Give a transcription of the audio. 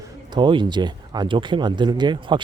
더 이제 안 좋게 만드는 게 확.